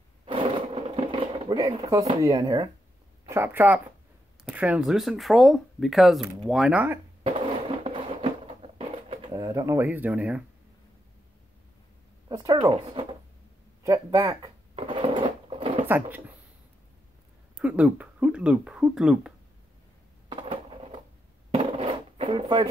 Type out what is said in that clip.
We're getting close to the end here. Chop chop. A translucent troll, because why not? I don't know what he's doing here. That's Turtles. Jet back. It's not... Hoot loop, hoot loop, hoot loop. Food Fight.